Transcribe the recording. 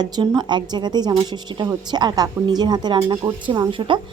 তার জন্য এক জায়গাতেই জামাই ষষ্ঠীটা হচ্ছে। আর কাকু নিজের হাতে রান্না করছে মাংসটা।